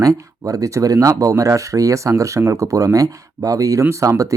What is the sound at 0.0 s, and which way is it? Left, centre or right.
Speech, right.